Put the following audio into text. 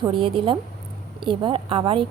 ছড়িয়ে দিলাম। এবার আবার।